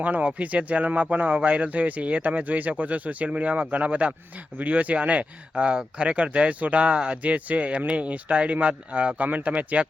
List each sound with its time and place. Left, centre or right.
0.0 s speech: right
7.2 s speech: right